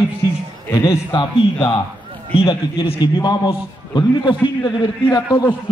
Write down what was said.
En esta vida, vida que quieres que vivamos, con el único fin de divertir a todos.